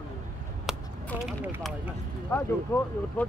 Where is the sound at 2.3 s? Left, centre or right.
Centre.